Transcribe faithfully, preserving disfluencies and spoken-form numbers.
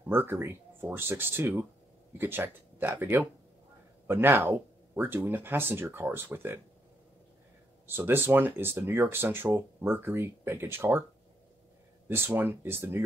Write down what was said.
Mercury four six two. You could check that video. But now we're doing the passenger cars with it. So this one is the New York Central Mercury baggage car. This one is the New